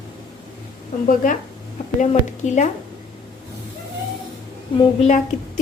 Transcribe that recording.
बघा, आपल्या मटकीला मोगला किती.